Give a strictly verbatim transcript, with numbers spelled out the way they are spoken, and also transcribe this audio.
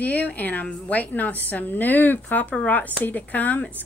And I'm waiting on some new paparazzi to come. It's